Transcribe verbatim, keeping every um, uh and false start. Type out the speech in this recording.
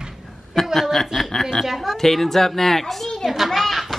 Here, Will, let's eat, Ninja. Tayden's up next. I need a mat.